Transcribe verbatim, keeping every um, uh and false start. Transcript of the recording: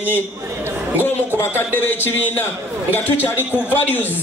Ng'omu ku bakadde b'ekibiina nga tukyali ku values.